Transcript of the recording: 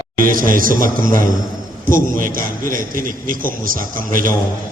วีรชัยสมบัติกำไร ผู้อำนวยการวิทยาลัยเทคนิคนิคมอุตสาหกรรมระยอง